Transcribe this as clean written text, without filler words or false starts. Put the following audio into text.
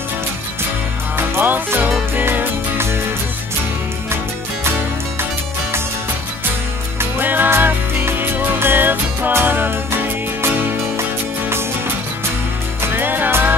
I've also been to the sea. When I feel there's a part of me that I